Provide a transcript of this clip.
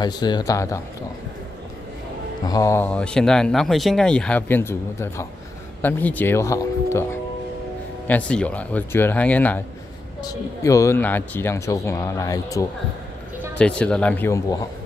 还是大道，然后现在南回线应该也还有编组在跑，蓝皮解忧号，对吧？应该是有了，我觉得他应该又拿几辆修复，然后来做这次的蓝皮文博号。